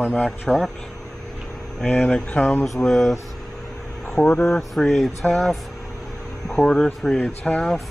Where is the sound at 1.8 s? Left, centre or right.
Centre.